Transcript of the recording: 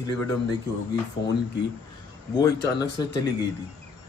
पिछली वीडियो में देखी होगी फ़ोन की, वो अचानक से चली गई थी।